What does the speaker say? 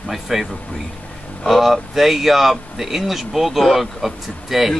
My favorite breed. The English Bulldog of today.